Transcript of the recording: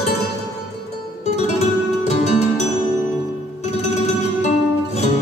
(no speech)